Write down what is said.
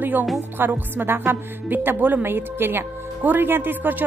Yong'in qutqaruv qismidan ham bitta bo'linma yetib kelgan. Ko'rilgan tezkor.